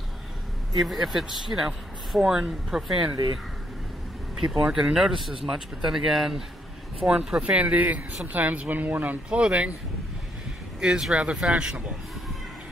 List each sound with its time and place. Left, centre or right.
0.7 s speech: centre
4.4 s speech: centre
10.8 s speech: centre